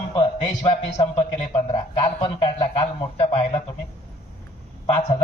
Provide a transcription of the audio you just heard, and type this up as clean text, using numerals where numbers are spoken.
संप, देशव्यापी संप केले 15. काल पण काढला, काल मोर्चा पाहिला तुम्ही, 5,000.